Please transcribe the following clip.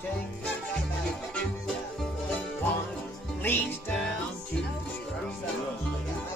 One leads down to the.